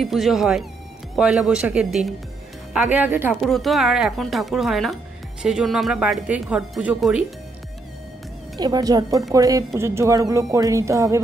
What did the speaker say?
পুজো হয় পয়লা বৈশাখের দিন। আগে আগে ঠাকুর হতো, আর এখন ঠাকুর হয় না, সেই জন্য আমরা বাড়িতেই ঘট পুজো করি। এবার ঝটপট করে পুজোর জোগাড়গুলো করে নিতে হবে।